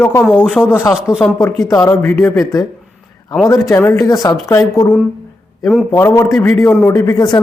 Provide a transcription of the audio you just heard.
এরকম ঔষধ ও স্বাস্থ্য সম্পর্কিত আরও ভিডিও পেতে আমাদের চ্যানেলটিকে সাবস্ক্রাইব করুন এবং পরবর্তী ভিডিও নোটিফিকেশান।